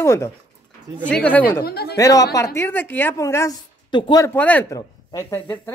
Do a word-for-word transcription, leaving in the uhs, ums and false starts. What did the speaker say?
Segundos. Cinco segundos. Pero a partir de que ya pongas tu cuerpo adentro. Este, de,